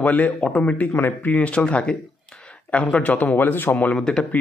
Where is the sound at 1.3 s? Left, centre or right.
Left.